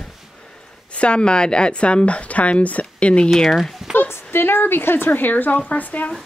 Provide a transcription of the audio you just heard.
Some mud at some times in the year. Looks thinner because her hair's all pressed down.